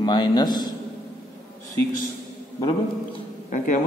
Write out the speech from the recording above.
-6, બરાબર? કારણ કે આમાં.